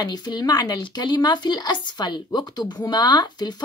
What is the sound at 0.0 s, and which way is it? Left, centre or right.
Speech, left.